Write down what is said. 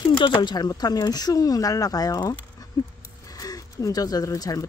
힘 조절 잘못하면 슝 날라가요. 힘 조절을 잘못.